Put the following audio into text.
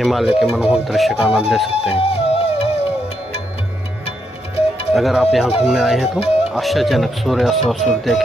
हिमालय के मनमोहक दृश्य का आनंद ले सकते हैं। अगर आप यहाँ घूमने आए हैं तो आश्चर्यजनक सूर्यास्त और सूर्योदय।